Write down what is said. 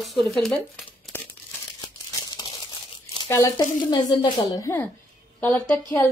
করে ফেলবেন। কালারটা কিন্তু ম্যাজেন্ডা কালার, হ্যাঁ কালারটা খেয়াল।